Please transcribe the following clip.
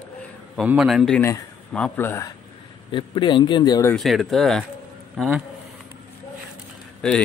ரொம்ப நன்றிண்ணே. மாப்பிள்ள எப்படி அங்கேருந்து எவ்வளோ விஷயம் எடுத்த? ஆ ஏய்.